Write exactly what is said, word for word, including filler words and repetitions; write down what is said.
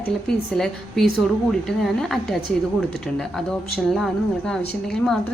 പീസിൽ പീസോട് കൂടിയിട്ട് ഞാൻ അറ്റാച്ച് ചെയ്ത് കൊടുത്തിട്ടുണ്ട്. അത് ഓപ്ഷനിലാണ്, നിങ്ങൾക്ക് ആവശ്യമുണ്ടെങ്കിൽ മാത്രം.